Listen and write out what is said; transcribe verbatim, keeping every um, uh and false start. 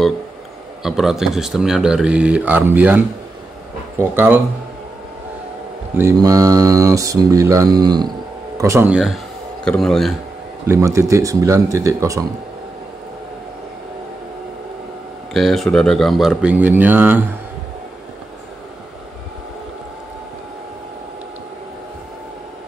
Operating sistemnya dari Armbian Focal lima sembilan nol ya, kernelnya lima titik sembilan titik nol. Oke, sudah ada gambar penguinnya.